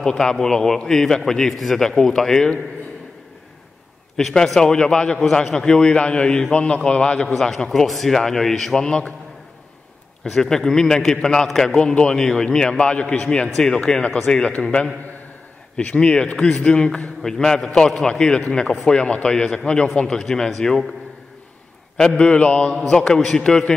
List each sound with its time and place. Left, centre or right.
0.0 s a man's voice: centre
4.2 s a man's voice: centre
8.8 s a man's voice: centre
10.2 s a man's voice: centre
15.7 s a man's voice: centre
22.1 s a man's voice: left
22.8 s a man's voice: centre